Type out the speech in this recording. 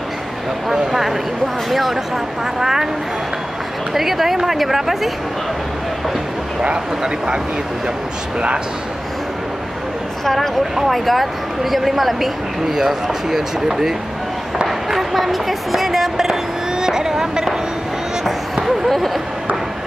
Lapar, ibu hamil udah kelaparan. Tadi kita terakhir makan jam berapa sih? Berapa tadi pagi itu jam 11. Sekarang udah, oh my god, udah jam 5 lebih. Iya, kasihan si Dede. Anak mami kasihan, dalam perut, ada dalam perut.